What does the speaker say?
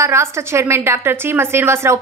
రాష్ట్ర chairman doctor చీమ శ్రీనివాసరావు.